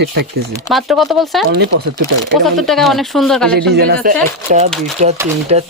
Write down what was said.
থাকতেছে। মাত্র কত বলছেন? অনলি 75 টাকা। 75 টাকায় অনেক সুন্দর কালেকশন ডিজাইন আছে, একটা, দুইটা, তিনটা।